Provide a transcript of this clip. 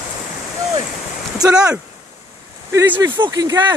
I don't know. You need to be fucking careful.